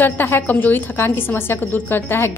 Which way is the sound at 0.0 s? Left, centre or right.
Left.